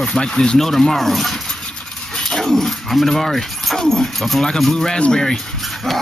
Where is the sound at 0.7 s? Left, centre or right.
Centre.